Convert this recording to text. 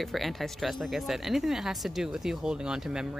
For anti-stress, like I said, anything that has to do with you holding on to memory.